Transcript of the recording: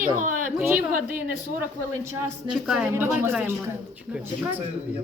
Півгодини, 40 хвилин, час. Не Чекаємо, невідомо. чекаємо. Чекаємо.